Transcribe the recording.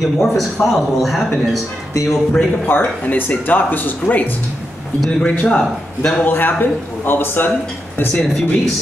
The amorphous clouds, what will happen is they will break apart and they say, "Doc, this was great. You did a great job." And then what will happen? All of a sudden, they say in a few weeks,